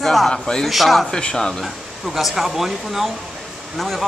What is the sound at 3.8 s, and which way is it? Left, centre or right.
Speech, centre.